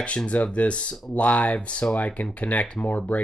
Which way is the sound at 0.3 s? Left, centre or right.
Left.